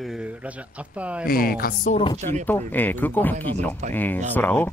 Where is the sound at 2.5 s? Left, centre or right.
Centre.